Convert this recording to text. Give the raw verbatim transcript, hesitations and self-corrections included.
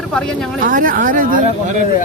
പറയാൻ ഞങ്ങൾ ആരാ ആരാ ഇത്?